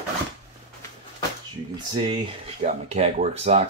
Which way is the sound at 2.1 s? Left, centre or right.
Right.